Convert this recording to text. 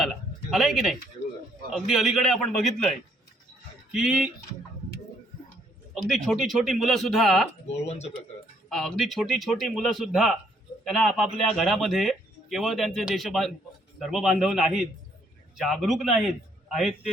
आलाय की नाही? अगदी अलीकडे आपण बघितलंय की अगदी छोटी छोटी मुलं सुद्धा, गोळवणचं प्रकरण. अगदी छोटी छोटी मुलं सुद्धा त्यांना आपापल्या घरामध्ये केवळ त्यांचे धर्मबांधव नाहीत, जागरूक नाहीत, आहेत ते.